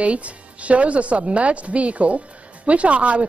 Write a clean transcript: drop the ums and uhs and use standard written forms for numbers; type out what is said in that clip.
Shows a submerged vehicle, which our